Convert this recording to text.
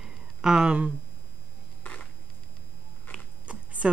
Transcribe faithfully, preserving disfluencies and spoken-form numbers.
Um, so.